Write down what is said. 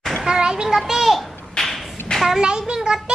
Salam diving Koti. Salam diving Koti.